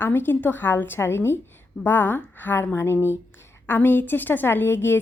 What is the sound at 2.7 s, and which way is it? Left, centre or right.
Speech, left.